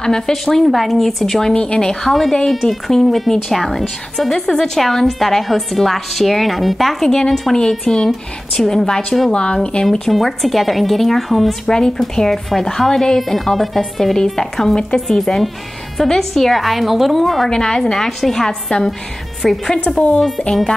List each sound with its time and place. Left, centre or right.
0.3 s speech: centre
1.5 s speech: left
2.5 s a woman's voice: centre
7.1 s speech: centre
9.8 s a woman's voice: centre
11.6 s a woman's voice: centre
17.5 s speech: centre
19.4 s a woman's voice: centre